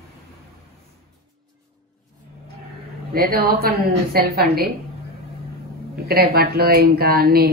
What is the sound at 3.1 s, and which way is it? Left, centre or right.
A woman's voice, right.